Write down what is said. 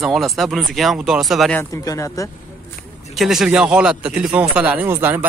Olasizlar. Bunisiga ham xudo xohlasa variant imkoniyati kelishilgan holatda telefon qilsalaring o'zlaring.